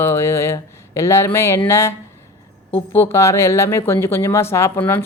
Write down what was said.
எல்லாருமே எண்ணெய், உப்பு, காரம் எல்லாமே கொஞ்சம் கொஞ்சமாக சாப்பிட்ணுன்னு.